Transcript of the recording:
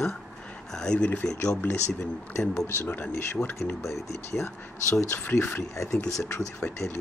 Even if you're jobless, even 10 bob is not an issue. What can you buy with it? Yeah? So it's free, free. I think it's the truth if I tell you.